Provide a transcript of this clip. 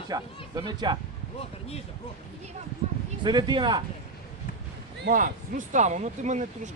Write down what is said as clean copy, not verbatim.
М'яча, до м'яча. Середина. Макс, Рустамов, ну ти мене трошки.